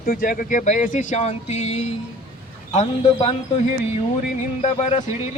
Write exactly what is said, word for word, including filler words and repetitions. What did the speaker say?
ಜಗಕ್ಕೆ ಬಯಸಿ ಶಾಂತಿ. ಅಂದು ಬಂತು ಹಿರಿಯೂರಿನಿಂದ ಬರ ಸಿಡಿಲಿ.